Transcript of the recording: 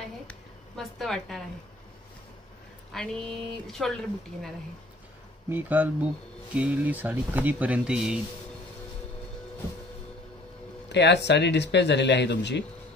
आहे, मस्त वाटणार आहे आणि शोल्डर बुटी येणार आहे. मी काल बुक केलेली साडी कधीपर्यंत येईल? ते आज साडी डिस्पॅच झालेली आहे तुमची.